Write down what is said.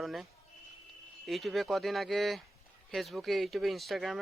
কারণে ইউটিউবে কদিন আগে ফেসবুকে, ইউটিউবে, ইনস্টাগ্রামে।